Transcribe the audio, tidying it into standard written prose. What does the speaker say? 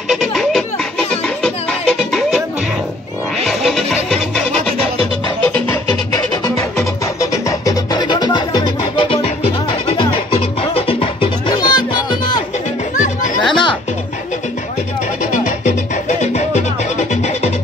मैं ना।